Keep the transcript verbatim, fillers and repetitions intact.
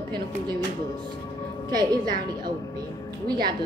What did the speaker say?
Pentacles in reverse. Okay, it's out in the open. We got the